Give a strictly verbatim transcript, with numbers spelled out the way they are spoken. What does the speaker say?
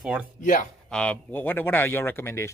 Forth. Yeah. Uh, what, what, what are your recommendations?